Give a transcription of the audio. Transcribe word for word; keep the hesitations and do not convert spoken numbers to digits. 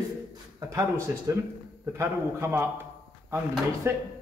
A paddle system, the paddle will come up underneath it.